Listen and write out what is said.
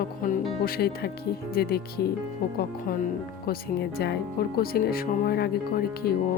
তখন বসেই থাকি যে দেখি ও কখন কোচিংয়ে যায়। ওর কোচিংয়ের সময়ের আগে করে কি ও।